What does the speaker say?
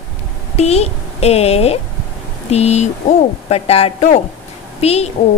T A T O, potato. P O.